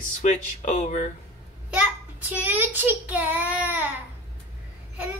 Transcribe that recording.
Switch over. Yep, to Chica. And